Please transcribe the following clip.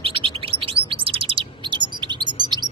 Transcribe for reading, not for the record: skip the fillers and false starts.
(no speech)